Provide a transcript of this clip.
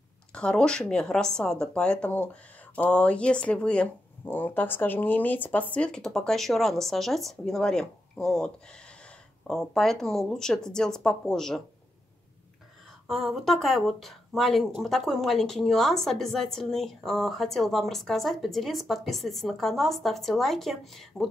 хорошими рассада. Поэтому, если вы, так скажем, не имеете подсветки, то пока еще рано сажать в январе. Вот. Поэтому лучше это делать попозже. Вот такой маленький нюанс обязательный. Хотела вам рассказать, поделиться. Подписывайтесь на канал, ставьте лайки. Буду